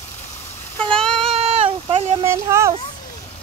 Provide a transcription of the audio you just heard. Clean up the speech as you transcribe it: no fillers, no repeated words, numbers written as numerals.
Hello! Parliament House.